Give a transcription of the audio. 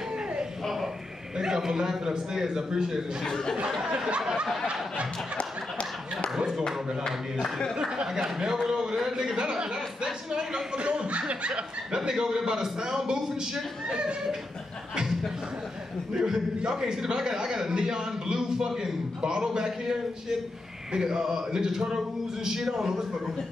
Thank y'all for laughing upstairs. I appreciate this shit. What's going on behind me and shit? I got Melvin over there, nigga. Is that a section? I ain't know what's going on. That nigga over there by the sound booth and shit. Y'all can't see it, but I got a neon blue fucking bottle back here and shit. Nigga, Ninja Turtle ooze and shit. I don't know what's going on.